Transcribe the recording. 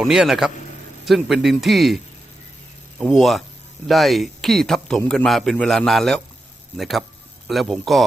นี้นะครับ ซึ่งเป็นดินที่ วัวได้ขี้ทับถมกันมาเป็นเวลานานแล้ว นะครับ แล้วผมก็